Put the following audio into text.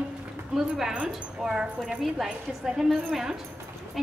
Move around or whatever you'd like, just let him move around. And